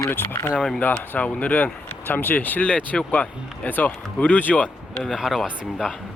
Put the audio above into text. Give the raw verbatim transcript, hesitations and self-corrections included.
물리치 파파냐마입니다. 자, 오늘은 잠시 실내 체육관에서 의료 지원을 하러 왔습니다.